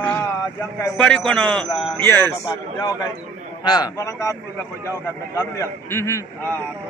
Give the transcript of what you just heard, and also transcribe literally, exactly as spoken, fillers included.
Paris kono, yes. Ah. Mhm.